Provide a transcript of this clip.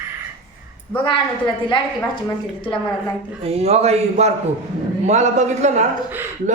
बघा आणू तुला ती लाडकी भाची म्हणते ती, तुला म्हणत नाही ती. हो काही बारको मला बघितलं ना.